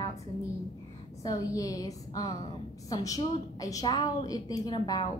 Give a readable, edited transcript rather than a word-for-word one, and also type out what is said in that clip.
Out to me. So yes, a child is thinking about.